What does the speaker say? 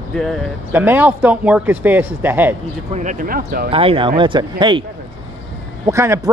The mouth don't work as fast as the head. You just pointed at their mouth, though. I know. That's it. Hey, what kind of